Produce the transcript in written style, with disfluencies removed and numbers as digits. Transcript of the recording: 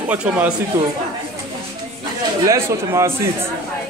Watch from our seat, oh. Let's watch from our seat.